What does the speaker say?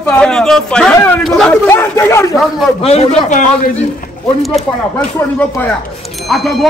Holy Ghost fire. Holy Ghost fire. Holy Ghost fire. Holy Ghost fire. Holy Ghost fire. Atɔgɔ.